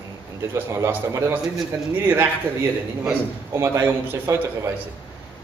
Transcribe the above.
En dit was nou lastig, maar dit was nie die regte rede nie, dit was omdat hy hom op sy foute gewys het.